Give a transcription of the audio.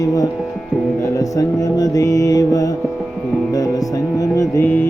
Kudala Sangama Deva, Kudala Sangama Deva.